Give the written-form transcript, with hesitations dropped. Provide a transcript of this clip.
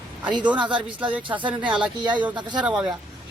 आणि 2020ला एक शासन निर्णय आला की या योजना कशा राबवाव्या.